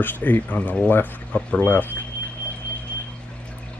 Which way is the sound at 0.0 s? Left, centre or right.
Left.